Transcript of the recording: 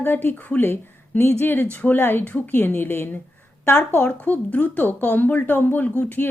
খুলে নিজের ঝোলায় ঢুকিয়ে নিলেন। তারপর খুব দ্রুত কম্বল টম্বল গুটিয়ে।